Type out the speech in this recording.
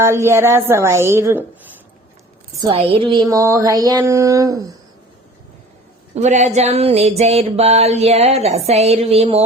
స్వైర్విమోహయన్. వ్రజం నిజైర్బాల్య రసైర్విమో.